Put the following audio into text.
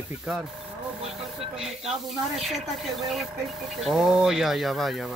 Verificar. No, voy para el supermercado. Una receta que veo en Facebook. Oh, ya, ya va, ya va.